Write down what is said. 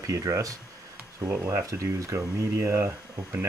address. So what we'll have to do is go media, open.